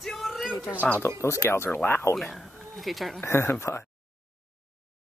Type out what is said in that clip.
Okay, turn. Wow, those gals are loud. Yeah. Okay, turn. Bye.